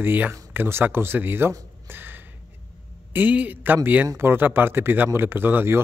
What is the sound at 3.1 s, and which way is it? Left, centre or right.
Speech, centre.